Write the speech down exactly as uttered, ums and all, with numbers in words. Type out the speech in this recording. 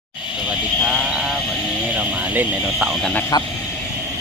สวัสดีครับ วันนี้เรามาเล่นไดโนเสาร์กันนะครับ